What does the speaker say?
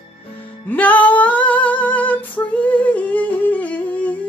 Now I'm free.